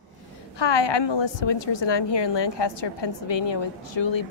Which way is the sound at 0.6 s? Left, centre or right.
Left.